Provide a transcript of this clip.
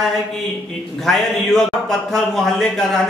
है कि घायल युवक पत्थर मोहल्ले का रहने।